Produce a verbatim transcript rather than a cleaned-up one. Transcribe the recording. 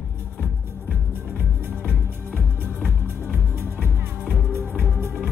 (no speech)